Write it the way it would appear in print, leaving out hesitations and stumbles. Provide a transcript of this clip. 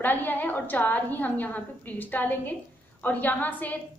लिया है और 4 ही हम यहाँ पे प्लीट्स डालेंगे और यहाँ से।